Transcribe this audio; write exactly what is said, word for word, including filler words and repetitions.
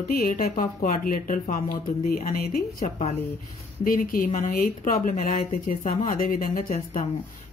A type of quadrilateral form అవుతుంది అనేది చెప్పాలి. దీనికి మనం ఎయిత్ ప్రాబ్లం ఎలా అయితే చేసామో అదే విధంగా చేస్తాము.